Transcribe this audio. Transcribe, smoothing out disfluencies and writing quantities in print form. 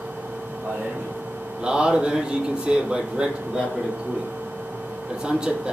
A lot of energy. A lot of energy you can save by direct evaporative cooling. Let's uncheck that.